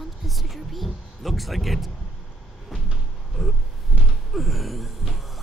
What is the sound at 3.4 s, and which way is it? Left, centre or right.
Speech, centre.